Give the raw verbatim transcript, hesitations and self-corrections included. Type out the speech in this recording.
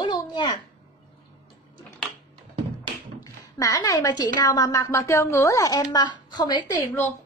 Luôn nha. Mã này mà chị nào mà mặc mà kêu ngứa là em không lấy tiền luôn.